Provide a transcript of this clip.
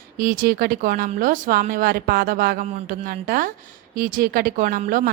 ఈ చీకటి కోణంలో స్వామివారి పాదభాగం ఉంటుందంట. ఈ చీకటి కోణంలో.